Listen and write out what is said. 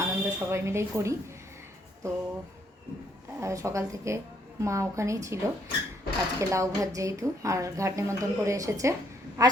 আনন্দ সবাই মিলেই করি। তো সকাল থেকে মা ওখানেই ছিল। আজকে লাউ ভাত যেহেতু, আর ঘাট নিমন্ত্রণ করে এসেছে।